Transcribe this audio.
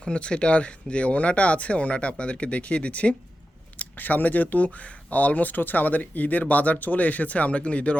এখন হচ্ছে এটার যে ওড়নাটা আছে, ওড়নাটা আপনাদেরকে দেখিয়ে দিচ্ছি। সামনে যেহেতু অলমোস্ট হচ্ছে আমাদের ঈদের বাজার চলে এসেছে, আমরা কিন্তু ঈদের